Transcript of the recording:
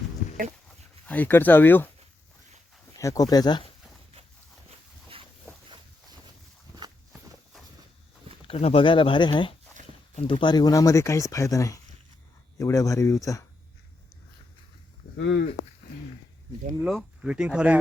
हा इकडचा व्ह्यू ह्या कोपऱ्याचा. इकडनं बघायला भारी आहे, पण दुपारी उन्हामध्ये काहीच फायदा नाही एवढ्या भारी व्ह्यूचा. जमलो. Waiting for.